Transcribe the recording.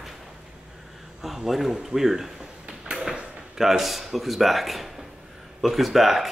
Oh, lighting looked weird. Guys, look who's back. Look who's back.